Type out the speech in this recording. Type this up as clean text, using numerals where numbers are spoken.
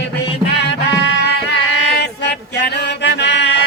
స్వత్యనుపమా.